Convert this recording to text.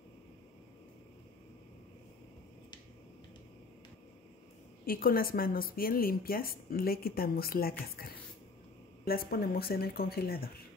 Y con las manos bien limpias le quitamos la cáscara. Las ponemos en el congelador.